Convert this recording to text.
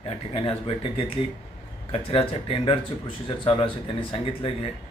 या ठिकाणी आज बैठक घेतली. कचऱ्याच्या टेंडरची प्रोसिजर चालू असे त्यांनी सांगितलं की.